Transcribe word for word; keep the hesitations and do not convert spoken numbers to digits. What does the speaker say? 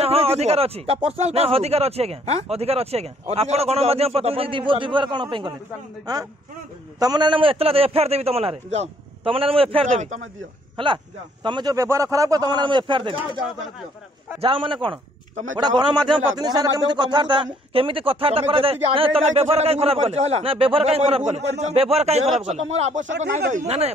ହଁ, ଅଧିକାର ଅଛି। ତା ପର୍ସନାଲ ନା, ଅଧିକାର ଅଛି ଆଜ୍ଞା, ଅଧିକାର ଅଛି ଆଜ୍ଞା। ଆପଣ ଗଣମାଧ୍ୟମ ପ୍ରତିନିଧି ଦିବ୍ୟହାର କଣ ପାଇଁ କଲେ? ତମ ନାଁରେ ମୁଁ ଏତଲା ଏଫଆଇଆର ଦେବି ତମ ନାଁରେ। ତମ ନାଁରେ ମୁଁ ଏଫଆଇଆର ଦେବି। ହେଲା, ତମେ ଯୋଉ ବ୍ୟବହାର ଖରାପ କର, ତମ ନାଁରେ ମୁଁ ଏଫଆଇଆର ଦେବି। ଯାଅ ମାନେ କଣ? ଗୋଟେ ଗଣମାଧ୍ୟମ ପ୍ରତିନିଧି ସାଙ୍ଗରେ କେମିତି କଥାବାର୍ତ୍ତା କେମିତି କଥାବାର୍ତ୍ତା କରାଯାଏ? ନା, ତମେ ବ୍ୟବହାର କାହିଁ ଖରାପ କଲେ? ନା, ବ୍ୟବହାର କାହିଁ ଖରାପ କଲେ? ବ୍ୟବହାର କାହିଁ ଖରାପ କଲେ? ତମର ଆବଶ୍ୟକ ନାହିଁ। ନା ନାଇଁ।